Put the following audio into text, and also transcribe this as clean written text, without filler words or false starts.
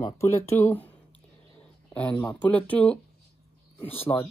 My puller tool and my puller tool, slide.